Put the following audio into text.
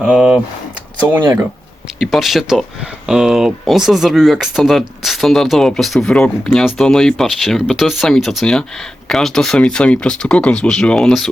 Co u niego? I patrzcie to. On sobie zrobił jak standardowo po prostu w rogu gniazdo, no i patrzcie, bo to jest samica, co nie? Każda samica mi po prostu kokon złożyła, one są.